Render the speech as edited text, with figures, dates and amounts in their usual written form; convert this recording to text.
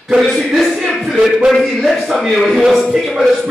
Because you see, this same Philip, when he left Samaria, he was taken by the Spirit.